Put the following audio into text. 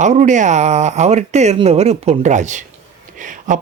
அவர்கிட்ட இருந்தவர் பொன்ராஜ்.